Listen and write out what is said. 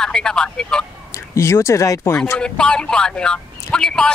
छैन भनिदिएको। यो चाहिँ right point. Sorry भन्यो उसले।